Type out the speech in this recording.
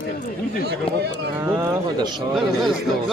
A, da šara isto.